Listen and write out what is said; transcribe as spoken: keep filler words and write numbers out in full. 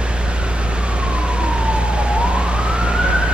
(no speech)